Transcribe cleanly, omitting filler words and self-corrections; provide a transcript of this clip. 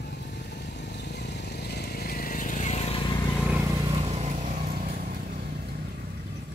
(no speech)